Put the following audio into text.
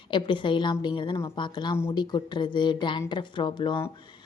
எப்படி செய்யலாம் அப்படிங்கிறத நம்ம பார்க்கலாம். முடி கொட்டுறது, டேண்ட்ரஃப் ப்ராப்ளம்.